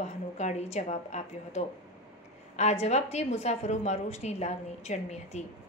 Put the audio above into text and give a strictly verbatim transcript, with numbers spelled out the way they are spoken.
બહાનું કાઢી જવાબ આપ્યો હતો. આ જવાબથી મુસાફરોમાં રોષની લાગણી જન્મી હતી.